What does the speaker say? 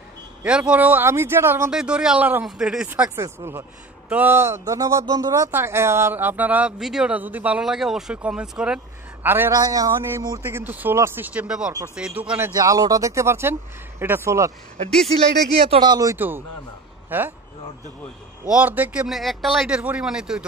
এরপরেও আমি যেটার মধ্যেই ধরি আল্লাহর মধ্যে এটাই সাকসেসফুল হয়। তো ধন্যবাদ বন্ধুরা। আর আপনারা ভিডিওটা যদি ভালো লাগে অবশ্যই কমেন্টস করেন। আর এরা এখন এই মুহূর্তে কিন্তু সোলার সিস্টেম ব্যবহার করছে। এই দোকানে যে আলোটা দেখতে পাচ্ছেন এটা সোলার। ডিসি লাইটে কি এতটা আলো হইতো? না না, হ্যাঁ, অর্ধেক কেমনে একটা লাইটের পরিমাণে তো হইতো।